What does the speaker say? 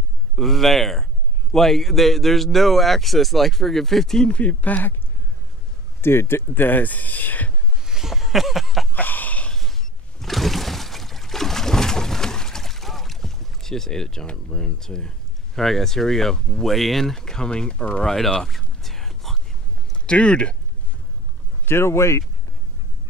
there. Like, there's no access, like freaking 15 feet back. Dude, that. She just ate a giant bream too. All right, guys, here we go. Weigh in coming right up. Dude, look. Dude, get a weight.